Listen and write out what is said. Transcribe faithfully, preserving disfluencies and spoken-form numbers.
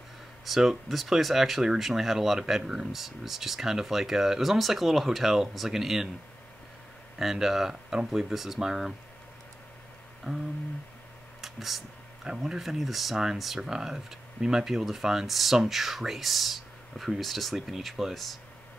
So this place actually originally had a lot of bedrooms. It was just kind of like a, it was almost like a little hotel. It was like an inn. And uh, I don't believe this is my room. Um, this, I wonder if any of the signs survived. We might be able to find some trace of who used to sleep in each place.